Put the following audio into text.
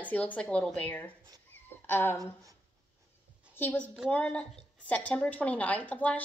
He looks like a little bear. He was born September 29th of last